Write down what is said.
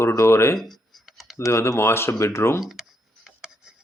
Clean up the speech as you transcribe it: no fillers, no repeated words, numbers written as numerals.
ஒரு டோரு. இது வந்து மாஸ்டர் பெட்ரூம்.